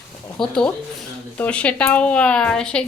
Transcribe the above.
হতো, তো সেটাও সেই।